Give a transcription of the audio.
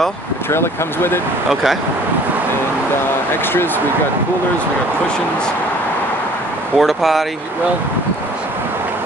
The trailer comes with it. Okay. And extras, we got coolers, we got cushions. Porta potty. Well,